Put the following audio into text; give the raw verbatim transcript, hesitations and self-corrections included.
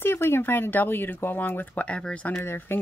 See if we can find a W to go along with whatever's under their